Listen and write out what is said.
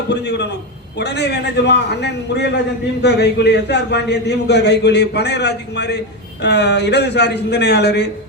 புரிஞ்சுக்கிடணும். உடனே என்ன சொல்லுவான், அண்ணன் முருகராஜன் திமுக கைக்கூலி, SR Pandian திமுக கைக்கூலி, பனைய ராஜ்குமார் இடதுசாரி சிந்தனையாளர்.